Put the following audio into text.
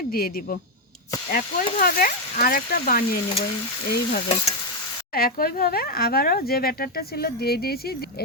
দিয়ে দিব। একইভাবে আর একটা বানিয়ে নেব এইভাবে। একইভাবে আবারও যে ব্যাটারটা ছিল দিয়ে দিয়েছি।